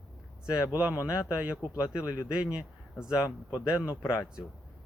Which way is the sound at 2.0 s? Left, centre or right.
Left.